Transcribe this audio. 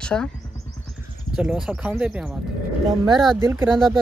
اچھا، چلو اساں کھاندے پئے ہاں۔ تاں میرا دل کریندا پیا۔